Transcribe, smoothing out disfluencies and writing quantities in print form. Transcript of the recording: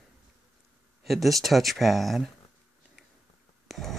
Hit this touchpad.